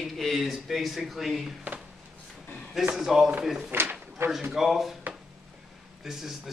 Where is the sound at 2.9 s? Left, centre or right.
Centre.